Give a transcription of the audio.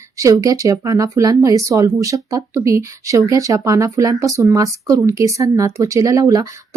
शेवग्याच्या पानाफुलांमुळे सॉल्व्ह होऊ शकतात. तुम्ही शेवग्याच्या पानाफुलांपासून मास्क करून केसांना, त्वचेला लावला.